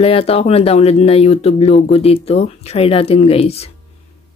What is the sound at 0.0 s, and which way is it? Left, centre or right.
Speech, left.